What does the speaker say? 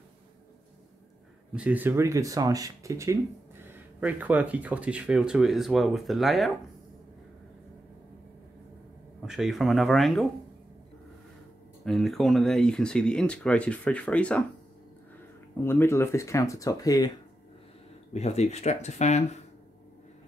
You can see it's a really good sized kitchen. Very quirky cottage feel to it as well with the layout. I'll show you from another angle. And in the corner there you can see the integrated fridge freezer. On the middle of this countertop here we have the extractor fan.